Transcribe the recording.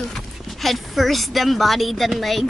Head first, then body, then legs.